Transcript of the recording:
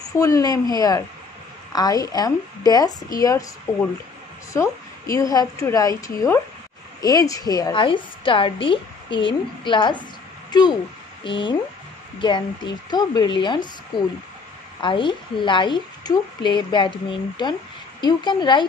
Full name here. I am dash years old. So you have to write your age here. I study in class 2 in Gyantirtha Brilliant School. I like to play badminton. You can write.